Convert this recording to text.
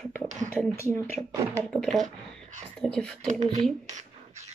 Un tantino troppo largo, però basta che fate così.